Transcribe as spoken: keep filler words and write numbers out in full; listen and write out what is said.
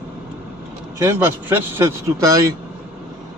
Chciałem Was przestrzec tutaj.